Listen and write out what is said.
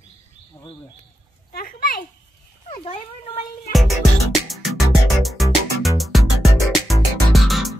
Kakbai.